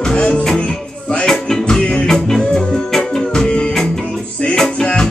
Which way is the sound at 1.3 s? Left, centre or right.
Centre.